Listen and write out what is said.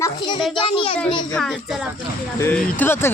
इथे जाते.